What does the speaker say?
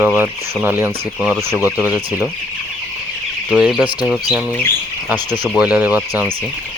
আবার সোনালি আনছি, 1500 গত ব্যাচে ছিল। তো এই ব্যাচটা হচ্ছে আমি 800 ব্রয়লারের বাচ্চা আনছি।